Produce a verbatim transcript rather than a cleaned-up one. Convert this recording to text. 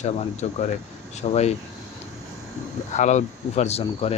বাণিজ্য করে, সবাই হালাল উপার্জন করে।